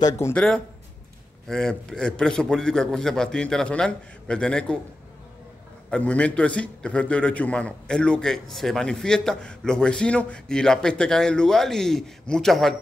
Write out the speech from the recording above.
Contreras, expreso político de Conciencia Palestina Internacional, pertenezco al movimiento de sí, Defensor de Derechos Humanos. Es lo que se manifiesta los vecinos y la peste que hay en el lugar y muchas.